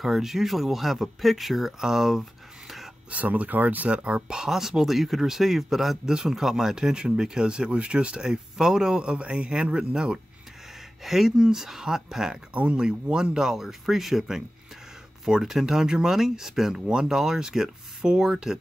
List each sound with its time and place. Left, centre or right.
0.0 s speech: centre
3.1 s speech: right
11.1 s speech: centre
12.5 s speech: right
12.8 s speech: centre